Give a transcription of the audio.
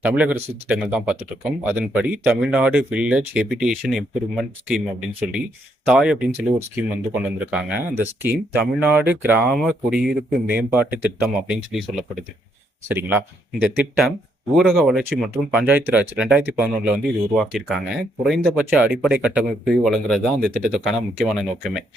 தமிழக அரசு திட்டங்கள் தான் பார்த்துட்டு இருக்கோம். அதன்படி Tamil Nadu village habitation improvement scheme அப்படின்னு சொல்லி தாய் அப்படின்னு சொல்லி ஒரு ஸ்கீம் வந்து கொண்டு வந்திருக்காங்க. அந்த ஸ்கீம் தமிழ்நாடு கிராம குடியிருப்பு மேம்பாட்டு திட்டம் அப்படின்னு சொல்லி சொல்லப்படுது. சரிங்களா? இந்த திட்டம் ஊரக வளர்ச்சி மற்றும் பஞ்சாயத்து ராஜ் 2011 வந்து இது உருவாக்கியிருக்காங்க. குறைந்தபட்ச அடிப்படை கட்டமைப்பு வழங்குறது தான் அந்த திட்டத்துக்கான முக்கியமான நோக்கமே.